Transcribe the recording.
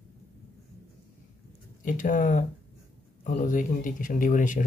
এটা হলো যে ইন্ডিকেশন ডিফারেন্সিয়েশন।